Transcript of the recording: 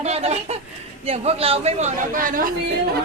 อย่างพวกเราไม่เหมาะนะป้าเนาะ